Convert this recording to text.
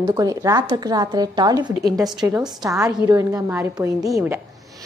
అందుకొని రాత్రికి రాత్రే టాలీవుడ్ ఇండస్ట్రీలో స్టార్ హీరోయిన్గా మారిపోయింది ఈవిడ.